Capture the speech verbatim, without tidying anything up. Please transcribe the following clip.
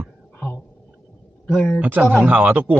好，对，啊，这样很好啊，都过。